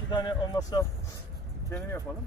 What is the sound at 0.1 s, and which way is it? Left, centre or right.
Speech, centre.